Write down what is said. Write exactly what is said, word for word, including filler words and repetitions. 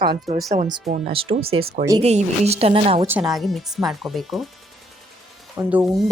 Cornflour ಸಹ ಒಂದು spoon ಅಷ್ಟು ಸೇರಿಸ್ಕೊಳ್ಳಿ. ಈಗ ಇಷ್ಟನ್ನು ನಾವು ಚೆನ್ನಾಗಿ ಮಿಕ್ಸ್ ಮಾಡ್ಕೋಬೇಕು. ಒಂದು ಉಂಡೆ.